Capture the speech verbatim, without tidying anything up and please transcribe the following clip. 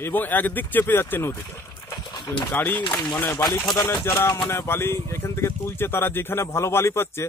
এবং একদিক চেপে যাচ্ছে নদীটা। গাড়ি মানে বালি খাদানের যারা মানে বালি এখান থেকে তুলছে, তারা যেখানে ভালো বালি পাচ্ছে।